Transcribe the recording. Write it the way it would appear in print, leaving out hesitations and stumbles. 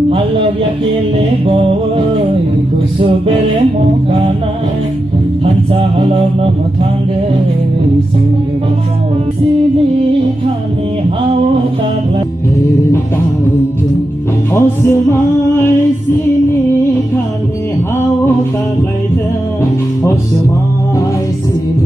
Halok yakile boy kusu bere mokanai thansa halok no muthange sini khani hao takla osmai sini khani hao taklai osmai sini.